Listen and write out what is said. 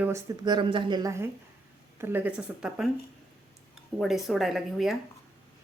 व्यवस्थित गरम झालेलं आहे, तर लगेचच आता आपण वडे सोडायला घेऊया.